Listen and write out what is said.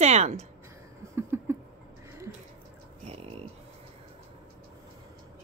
Sand. Okay.